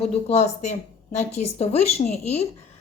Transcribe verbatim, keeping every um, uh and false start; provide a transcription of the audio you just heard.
Буду класти на тісто вишні і